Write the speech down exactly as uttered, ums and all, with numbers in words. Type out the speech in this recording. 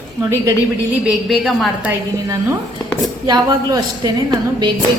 ನೋಡಿ, ಗಡಿ ಬಿಡಿಲಿ ಬೇಗ ಬೇಗ ಮಾಡ್ತಾ ಇದ್ದೀನಿ ನಾನು. ಯಾವಾಗಲೂ ಅಷ್ಟೇ, ನಾನು ಬೇಗ ಬೇಗ.